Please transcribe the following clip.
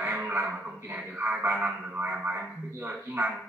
Em làm ở công ty này được 2-3 năm rồi mà em thấy kỹ năng.